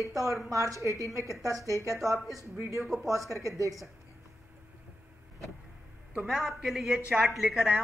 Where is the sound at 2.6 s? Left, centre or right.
Right.